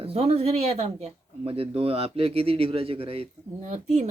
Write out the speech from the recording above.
दोनच घरी आहेत आमच्या. म्हणजे दोन. आपले किती ढिवराचे घर आहेत? तीन.